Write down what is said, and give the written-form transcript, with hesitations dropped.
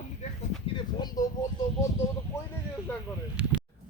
দেখতাছি কি রে, বন্ধ বন্ধ বন্ধ বন্ধ কই লেগে করে।